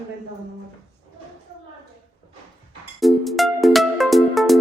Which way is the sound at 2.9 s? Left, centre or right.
Centre.